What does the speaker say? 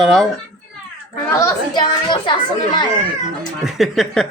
দাঁড়াও। ভালো আছি, কেমন আছে? আসলে।